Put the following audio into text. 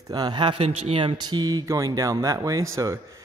Half-inch EMT going down that way, so